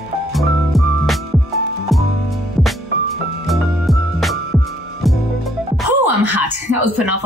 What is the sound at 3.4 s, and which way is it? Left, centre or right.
Music, centre.